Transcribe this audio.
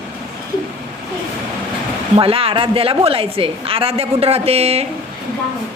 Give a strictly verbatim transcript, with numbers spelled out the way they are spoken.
मला आराध्याला बोलायचंय. आराध्या कुठं राहते?